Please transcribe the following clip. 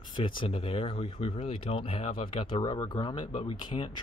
Fits into there. We really don't have, I've got the rubber grommet, but we can't